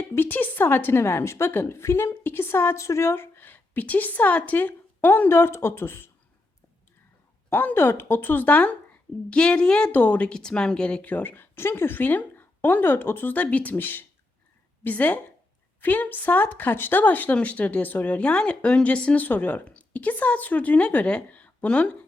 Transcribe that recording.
Bitiş saatini vermiş. Bakın, film 2 saat sürüyor. Bitiş saati 14.30. 14.30'dan geriye doğru gitmem gerekiyor. Çünkü film 14.30'da bitmiş. Bize film saat kaçta başlamıştır diye soruyor. Yani öncesini soruyor. 2 saat sürdüğüne göre bunun